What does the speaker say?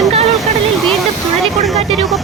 ബംഗാൾ ഉൾക്കടലിൽ വീണ്ടും ചുഴലിക്കൊടുങ്കാറ്റ്.